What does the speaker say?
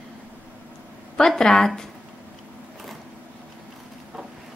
Pătrat.